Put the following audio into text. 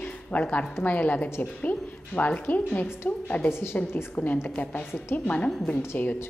వాళ్ళకి అర్థమయ్యేలాగా చెప్పి వాళ్ళకి నెక్స్ట్ ఆ డెసిషన్ తీసుకునేంత కెపాసిటీ మనం బిల్డ్ చేయొచ్చు.